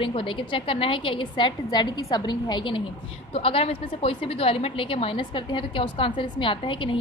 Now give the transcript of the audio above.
हो जाएगी। चेक करना है कि ये सेट जेड की सबरिंग है या नहीं। तो अगर हम इसमें से कोई से भी दो एलिमेंट लेके माइनस करते हैं तो क्या उसका आंसर इसमें आता है कि नहीं।